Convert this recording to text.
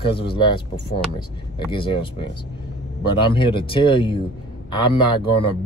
Because of his last performance against Errol Spence. But I'm here to tell you, I'm not going to